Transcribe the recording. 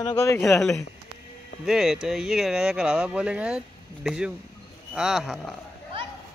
दोनों को भी खिला ले दे तो ये क्या करा था बॉलिंग है ढिशु। आहा।